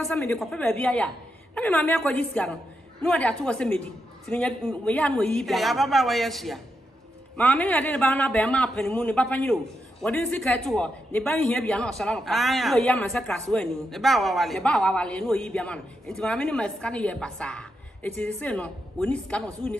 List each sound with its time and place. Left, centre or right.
0.0 s a man's voice: centre